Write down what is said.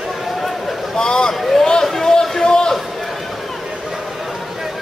Come on. Yours, yours, yours.